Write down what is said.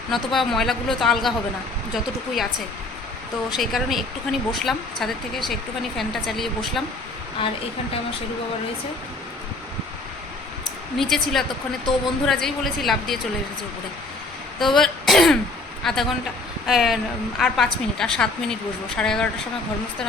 নতুবা ময়লাগুলো তো আলগা হবে না যতটুকুই আছে। তো সেই কারণে একটুখানি বসলাম ছাদের থেকে, সে একটুখানি ফ্যানটা চালিয়ে বসলাম। আর এইখানটায় আমার শেলু বাবা রয়েছে, নিচে ছিল এতক্ষণে। তো বন্ধুরা যেই বলেছি লাফ দিয়ে চলে এসেছে উপরে। তো এবার আধা ঘন্টা আর 5 মিনিট আর 7 মিনিট বসবো, 11:30টার সময় ঘর মুছতে।